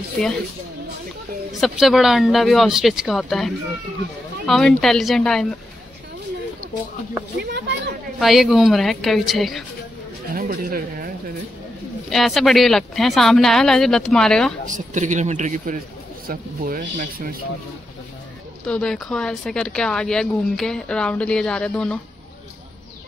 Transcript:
है। सबसे बड़ा अंडा भी ऑस्ट्रिच का होता है। How intelligent I am. भाई ये घूम रहा है क्या पीछे। है ना, बढ़िया लग रहा है ऐसे। ऐसे बढ़िया लगते हैं, सामने आया लत मारेगा। 70 किलोमीटर की पर सब वो है मैक्सिमम स्पीड। तो देखो ऐसे करके आ गया घूम के, राउंड लिए जा रहे हैं दोनों।